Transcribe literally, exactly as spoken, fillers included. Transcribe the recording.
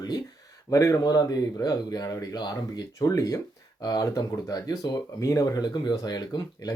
வருகிற முதலாம் தேதி பிறகு அதுக்குரிய நடவடிக்கைகளை ஆரம்பிக்க சொல்லியும் அஹ், அழுத்தம் கொடுத்தாச்சு. ஸோ மீனவர்களுக்கும் விவசாயிகளுக்கும் இலங்கை.